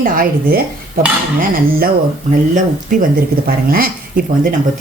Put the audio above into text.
ஆயிடுது. இப்போ பாருங்களேன், நல்லா நல்லா உப்பி வந்திருக்குது பாருங்களேன். இப்போ வந்து நம்ம